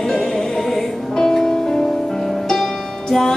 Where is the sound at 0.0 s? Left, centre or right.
Centre.